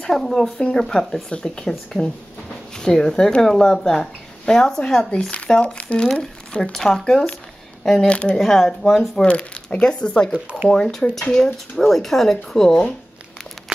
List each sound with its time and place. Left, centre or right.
0.0 s speech: centre
5.5 s speech: left
6.7 s speech: centre
8.4 s speech: centre
9.1 s speech: left